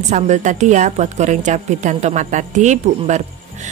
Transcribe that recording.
Sambal tadi ya, buat goreng cabai dan tomat tadi. Bu Mbar.